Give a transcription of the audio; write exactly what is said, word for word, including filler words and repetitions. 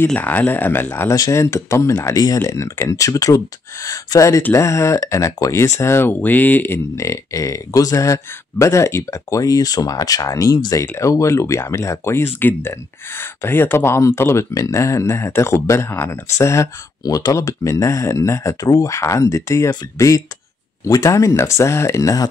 على أمل علشان تطمن عليها لأن ما كانتش بترد. فقالت لها أنا كويسة، وإن جوزها بدأ يبقى كويس وما عادش عنيف زي الأول وبيعملها كويس جدا. فهي طبعا طلبت منها إنها تاخد بالها على نفسها، وطلبت منها إنها تروح عند تيا في البيت وتعمل نفسها إنها.